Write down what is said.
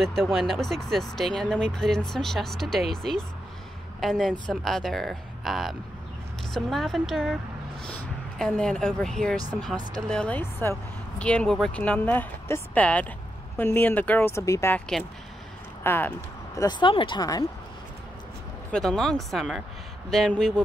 With the one that was existing, and then we put in some Shasta daisies, and then some other, some lavender, and then over here some hosta lilies. So again, we're working on this bed. When me and the girls will be back in the summertime for the long summer, then we will